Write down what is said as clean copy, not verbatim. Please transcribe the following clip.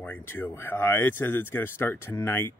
Going to. It says it's going to start tonight.